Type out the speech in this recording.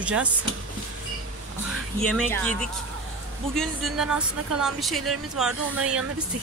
Yapacağız. Yemek yedik. Bugün dünden aslında kalan bir şeylerimiz vardı. Onların yanına biz